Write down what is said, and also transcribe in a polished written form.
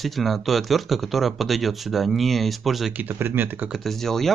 Действительно той отверткой, которая подойдет сюда, не используя какие-то предметы, как это сделал я.